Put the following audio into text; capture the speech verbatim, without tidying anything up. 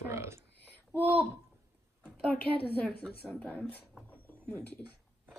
For us. Well, our cat deserves it sometimes. Munchies.